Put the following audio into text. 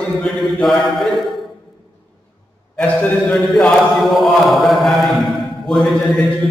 Is going to be joined with ester is going to be RCOR, we are having OH and H will